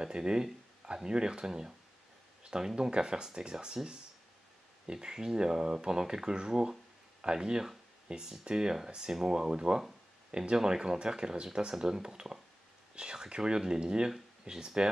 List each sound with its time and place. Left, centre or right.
0.0 s speech: centre
6.7 s a sound: centre
8.1 s speech: centre